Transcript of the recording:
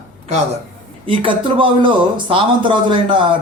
కాదా? ఈ కత్తుల బావిలో సామంతరాజులైన